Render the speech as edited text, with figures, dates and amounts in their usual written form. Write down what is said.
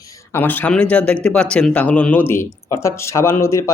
আমার সামনে যা দেখতে পাচ্ছেন তা হলো নদী, অর্থাৎ সাভার নদীর।